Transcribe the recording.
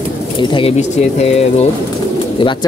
এই থাকে বৃষ্টি, এই থাকে রোদ। এই বাচ্চা।